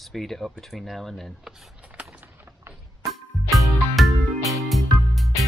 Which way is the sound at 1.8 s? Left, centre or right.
Centre.